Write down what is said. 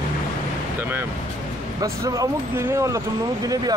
تمام. بس 700 جنيه ولا 800 جنيه.